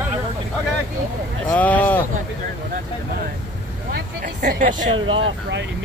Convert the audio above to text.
Okay. 156. I shut it off right.